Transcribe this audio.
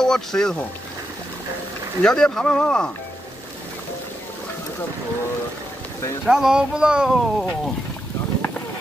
我吃一口。要得怕没怕嘛？下萝卜喽！